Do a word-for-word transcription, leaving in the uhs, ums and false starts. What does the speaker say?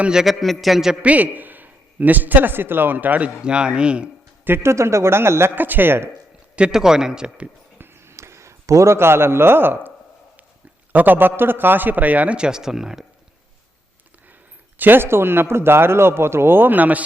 జగత్మిథ్యం అని చెప్పి నిశ్చల స్థితిలో ఉంటాడు జ్ఞాని. తిట్టుతుంటే కూడా లెక్క చేయడు, తిట్టుకోనని చెప్పి. పూర్వకాలంలో ఒక భక్తుడు కాశీ ప్రయాణం చేస్తున్నాడు. చేస్తూ ఉన్నప్పుడు దారిలో పోతూ ఓం నమ.